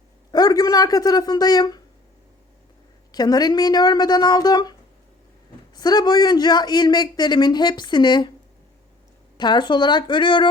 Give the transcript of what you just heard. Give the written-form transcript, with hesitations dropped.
Örgümün arka tarafındayım. Kenar ilmeğini örmeden aldım. Sıra boyunca ilmeklerimin hepsini ters olarak örüyorum.